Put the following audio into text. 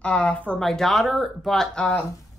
for my daughter, but